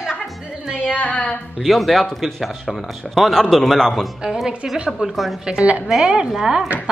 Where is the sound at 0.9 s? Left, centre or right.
Left.